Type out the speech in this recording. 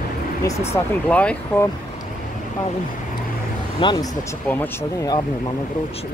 Nisam s takvim blajho, ali nadam se da će pomoći, ovdje je abnormalno vruće.